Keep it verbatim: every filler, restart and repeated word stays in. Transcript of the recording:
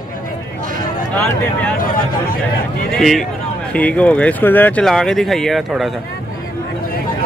ठीक ठीक हो गया। इसको ज़रा चला के दिखाइएगा थोड़ा सा।